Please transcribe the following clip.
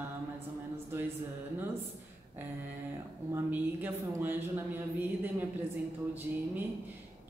Há mais ou menos 2 anos. Uma amiga foi um anjo na minha vida e me apresentou o Jimmy.